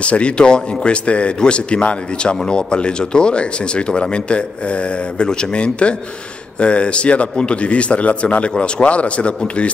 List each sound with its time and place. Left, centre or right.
0.0 s a man's voice: left